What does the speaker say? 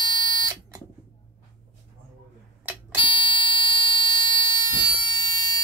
(no speech)